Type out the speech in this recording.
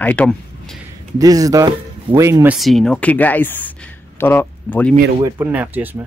Item. This is the weighing machine. Okay guys, तर भोलि मेरो वेट पनि नाप्छु यसमा।